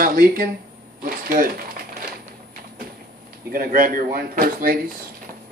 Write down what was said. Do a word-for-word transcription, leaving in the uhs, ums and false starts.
Not leaking, looks good. You gonna grab your wine purse, ladies?